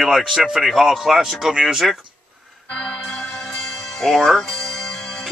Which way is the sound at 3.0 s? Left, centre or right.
Centre.